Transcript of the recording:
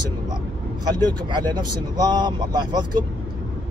النظام، خليكم على نفس النظام الله يحفظكم.